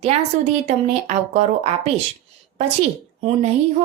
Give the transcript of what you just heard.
ત્યાં સુધી તમને આવકારો આપીશ. પછી હું નહીં.